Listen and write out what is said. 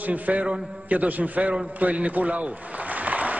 Συμφέρον και το συμφέρον του ελληνικού λαού.